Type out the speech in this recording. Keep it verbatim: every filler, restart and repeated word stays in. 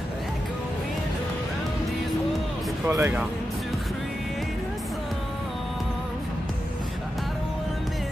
Ficou legal.